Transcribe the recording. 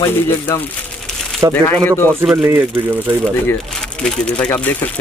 समझ लीजिए एकदम। सब दिखाना तो पॉसिबल नहीं है एक वीडियो में, सही बात है। देखिए देखिए जैसा कि आप देख सकते।